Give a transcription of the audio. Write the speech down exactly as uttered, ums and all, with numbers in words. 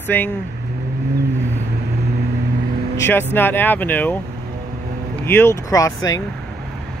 Chestnut Avenue, yield crossing.